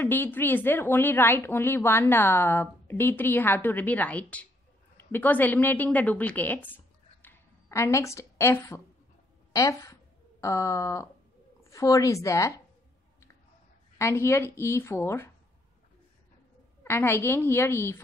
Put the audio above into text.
D3 is there, only write only one D3 you have to be right, because eliminating the duplicates. And next F4 is there, and here E4, and again here E5.